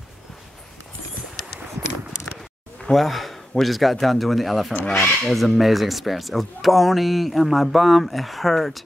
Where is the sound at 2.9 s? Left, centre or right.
Centre.